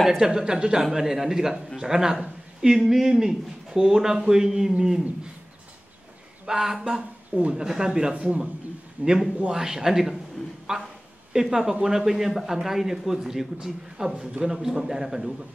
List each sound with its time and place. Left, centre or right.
0.2 s speech: centre
6.4 s speech: centre